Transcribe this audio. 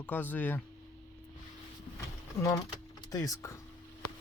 Показує нам тиск.